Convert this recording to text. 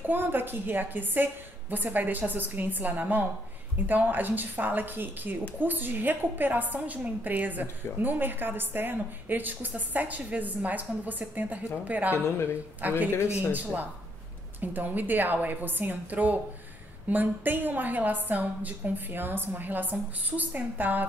Quando aqui reaquecer, você vai deixar seus clientes lá na mão? Então, a gente fala que o custo de recuperação de uma empresa no mercado externo, ele te custa 7 vezes mais quando você tenta recuperar número, hein? Aquele cliente lá. Então, o ideal é você entrou, mantenha uma relação de confiança, uma relação sustentável.